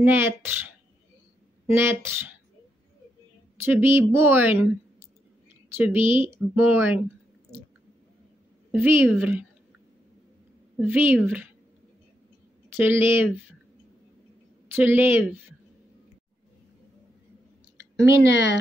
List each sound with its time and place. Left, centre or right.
0.0 s speech: centre
3.6 s speech: centre
5.8 s speech: centre
8.7 s speech: centre
10.8 s speech: centre
12.6 s speech: centre
14.8 s speech: centre
18.3 s speech: left